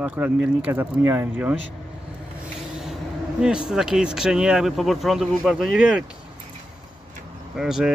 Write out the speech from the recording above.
Akurat miernika zapomniałem wziąć. Nie jest to takie iskrzenie, jakby pobór prądu był bardzo niewielki. Także